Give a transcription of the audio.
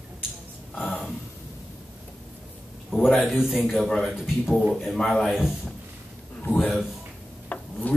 But what I do think of are like the people in my life who have